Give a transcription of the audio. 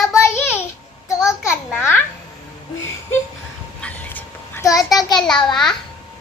పోయి తోకన్నా తోటకెళ్ళావా?